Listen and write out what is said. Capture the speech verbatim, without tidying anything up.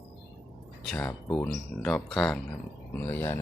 ฉาบปูนรอบข้างครับมือยา